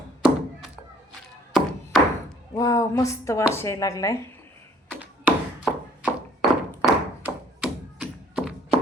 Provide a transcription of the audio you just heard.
Wow, मस्त वास यायला लागलाय.